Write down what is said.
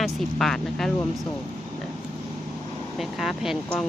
50 บาทนะคะ รวมส่งนะ แม่ค้าแผ่นกล้อง